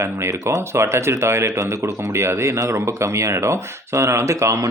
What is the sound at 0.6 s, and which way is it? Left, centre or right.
Speech, right.